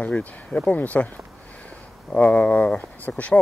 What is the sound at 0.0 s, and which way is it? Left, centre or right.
Speech, left.